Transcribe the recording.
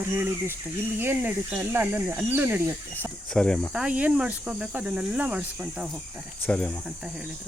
ಹೇಳಿದಿಷ್ಟು, ಇಲ್ಲಿ ಏನು ನಡೀತಾ ಎಲ್ಲ ಅಲ್ಲೂ ನಡೆಯುತ್ತೆ. ಸರಿ ಅಮ್ಮ. ತಾಯಿ ಏನು ಮಾಡಿಸ್ಕೋಬೇಕು ಅದನ್ನೆಲ್ಲ ಮಾಡಿಸ್ಕೊತಾ ಹೋಗ್ತಾರೆ ಸರಿ ಅಮ್ಮ. ಅಂತ ಹೇಳಿದರು.